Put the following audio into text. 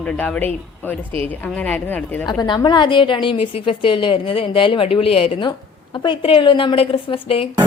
ഉണ്ട്, അവിടെയും ഒരു സ്റ്റേജ്. അങ്ങനായിരുന്നു നടത്തിയത്. അപ്പോൾ നമ്മൾ ആദ്യമായിട്ടാണ് ഈ മ്യൂസിക് ഫെസ്റ്റിവലിൽ വരുന്നത്. എന്തായാലും അടിപൊളിയായിരുന്നു. അപ്പോൾ ഇത്രയേ ഉള്ളൂ നമ്മുടെ ക്രിസ്മസ് ഡേ.